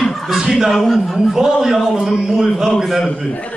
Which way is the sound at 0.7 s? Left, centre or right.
Centre.